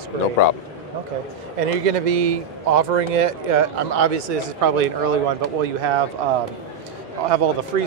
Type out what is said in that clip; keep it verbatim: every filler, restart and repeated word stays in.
No problem. Okay. And are you gonna be offering it? Uh, I'm obviously this is probably an early one, but will you have, um, have all the free